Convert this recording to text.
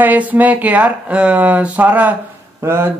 है इसमें कि यार सारा।